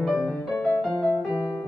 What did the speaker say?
(no speech)